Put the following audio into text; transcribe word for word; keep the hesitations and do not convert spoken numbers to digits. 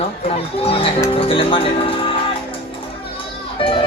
နော်ခဏလေး ဘယ်လိုမှလဲ။